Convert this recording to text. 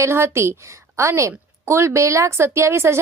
હતી અને કુલ 2,27,000.